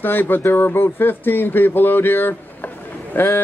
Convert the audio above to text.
Night, but there were about 15 people out here.